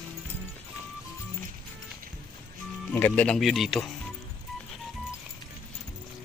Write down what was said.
Ang ganda ng view dito.